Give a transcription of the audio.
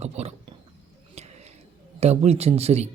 போகிறோம். Double century.